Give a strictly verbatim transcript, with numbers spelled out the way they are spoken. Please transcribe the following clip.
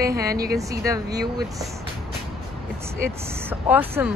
And you can see the view. It's it's it's awesome.